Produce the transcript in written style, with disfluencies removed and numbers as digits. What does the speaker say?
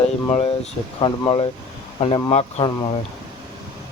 દહીં મળે, શ્રીખંડ મળે અને માખણ મળે.